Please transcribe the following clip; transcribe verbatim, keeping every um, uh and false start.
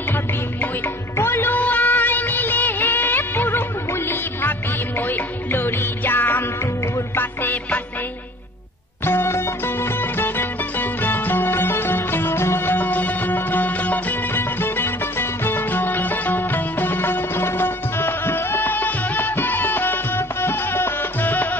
ভাবি মই, পলুৱাই নিলেহে পুৰুষ বুলি ভাবি মই লৰি যাম তোৰ পাছে পাছে।